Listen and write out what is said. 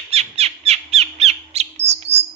(no speech)